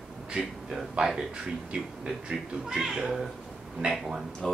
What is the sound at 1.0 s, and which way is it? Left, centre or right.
Speech, right.